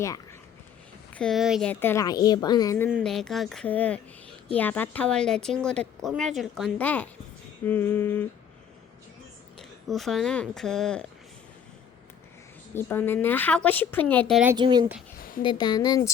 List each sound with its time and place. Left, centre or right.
1.1 s a woman's voice: centre
9.6 s speech: centre
12.7 s speech: centre
14.5 s speech: centre
15.4 s speech: centre